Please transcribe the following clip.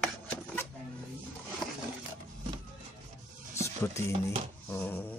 Seperti ini. Oh.